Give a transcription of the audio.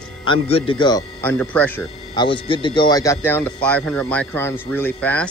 I'm good to go under pressure. I was good to go. I got down to 500 microns really fast.